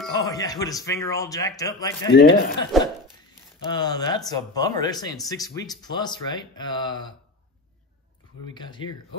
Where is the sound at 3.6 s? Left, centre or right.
Centre.